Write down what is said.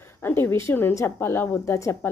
అంటే ఈ విషయం నేను చెప్పాలా వద్దా, చెప్పాలా?